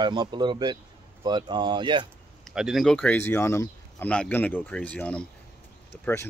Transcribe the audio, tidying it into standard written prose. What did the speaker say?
Them up a little bit, but yeah, I didn't go crazy on them. I'm not gonna go crazy on them. The person